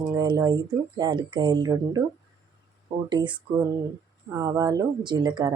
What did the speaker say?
5, యాలక్కాయలు 2, 1 tea spoon ఆవాలు, జీలకర్ర.